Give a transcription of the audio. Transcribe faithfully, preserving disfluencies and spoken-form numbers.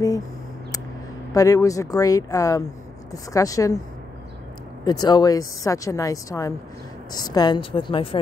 Me. But it was a great um, discussion. It's always such a nice time to spend with my friend.